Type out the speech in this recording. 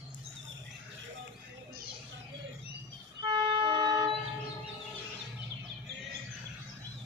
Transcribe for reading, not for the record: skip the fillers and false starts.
(no speech)